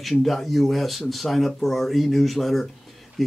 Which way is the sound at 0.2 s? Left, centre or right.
Centre.